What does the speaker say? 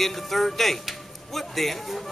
The third day. What then?